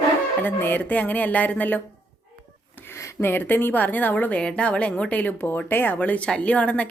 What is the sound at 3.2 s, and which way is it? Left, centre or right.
A woman's voice, left.